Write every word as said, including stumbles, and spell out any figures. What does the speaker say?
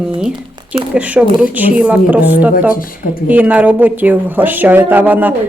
Тільки що вручила просто так. І на роботі вгощають, а вона.